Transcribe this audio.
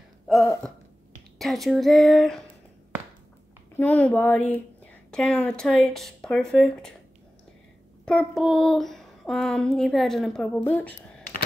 Tattoo there. Normal body. Tan on the tights. Perfect. Purple knee pads and then purple boots.